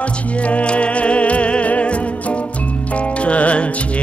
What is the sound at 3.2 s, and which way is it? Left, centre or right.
Music, left.